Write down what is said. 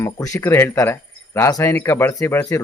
ಕೃಷಿಕರು ಹೇಳ್ತಾರೆ, ರಾಸಾಯನಿಕ ಬಳಸಿ ಬಳಸಿ.